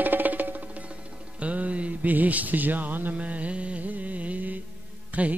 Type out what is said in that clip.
Ey behishti jonim ey.